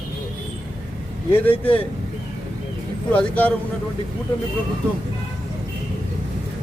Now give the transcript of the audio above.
ఏదైతే ఇప్పుడు అధికారం ఉన్నటువంటి కూటమి ప్రభుత్వం.